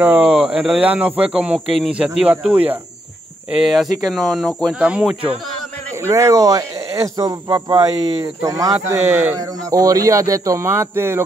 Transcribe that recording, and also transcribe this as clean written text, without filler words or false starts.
Pero en realidad no fue como que iniciativa tuya. Así que no cuenta mucho. Luego, esto, papá, y tomate, orillas de tomate. Lo